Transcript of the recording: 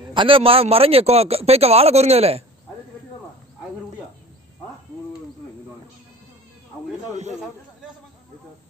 அந்த மரங்க போய் வாழை கோருங்க அதுல.